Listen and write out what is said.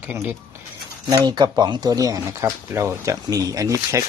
ครึ่งลิตร ในกระป๋องตัวนี้นะครับ เราจะมีอันนี้ใช้